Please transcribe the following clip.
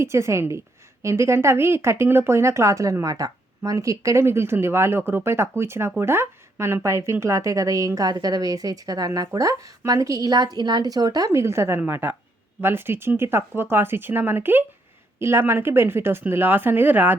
ఇచ్చేసేయండి. ఎందుకంటే అవి కటింగ్లో పోయిన క్లాతులు అనమాట. మనకి ఇక్కడే మిగులుతుంది. వాళ్ళు ఒక రూపాయి తక్కువ ఇచ్చినా కూడా మనం పైపింగ్ క్లాతే కదా, ఏం కాదు కదా, వేసేయచ్చు కదా అన్నా కూడా మనకి ఇలాంటి చోట మిగులుతుంది అనమాట. వాళ్ళ స్టిచ్చింగ్కి తక్కువ కాస్ట్ ఇచ్చినా మనకి ఇలా మనకి బెనిఫిట్ వస్తుంది, లాస్ అనేది రాదు.